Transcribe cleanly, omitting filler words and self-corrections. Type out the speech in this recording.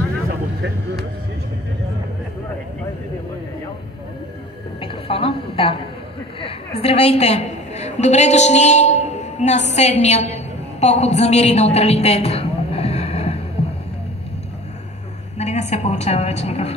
Микрофона? Да. Здравейте! Добре дошли на седмия поход за мир и неутралитет. Нали не се получава вече микрофон?